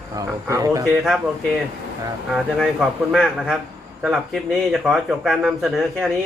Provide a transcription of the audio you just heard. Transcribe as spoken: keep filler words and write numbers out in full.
อ่าโอเค อ่าโอเคครับโอเค ครับ อ่ายังไงขอบคุณมากนะครับสำหรับคลิปนี้จะขอจบการนำเสนอแค่นี้